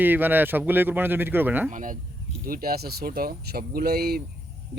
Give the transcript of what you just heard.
মানে সবগুলোই কোরবানির জন্য বিক্রি করবে না? মানে দুইটা আছে ছোট, সবগুলোই।